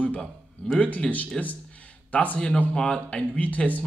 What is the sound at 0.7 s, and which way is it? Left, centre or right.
Speech, left.